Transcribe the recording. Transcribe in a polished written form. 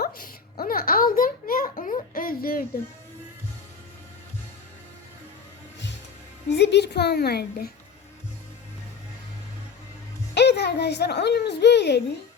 Onu aldım ve onu öldürdüm. Bize bir puan verdi. Evet arkadaşlar, oyunumuz böyleydi.